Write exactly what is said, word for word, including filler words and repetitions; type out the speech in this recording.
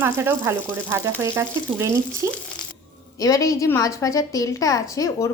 মাথাটাও ভালো করে ভাজা হয়ে গেছে, তুলে নিচ্ছি। এবারে এই যে মাছ ভাজার তেলটা আছে ওর।